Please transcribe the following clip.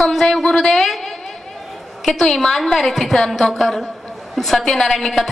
સમજાયું ગુરુદેવે કે તું ઈમાનદારીથી ધંધો કર. સત્યનારાયણની કથા.